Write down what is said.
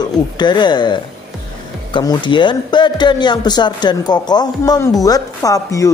Udara. Kemudian badan yang besar dan kokoh membuat Fabio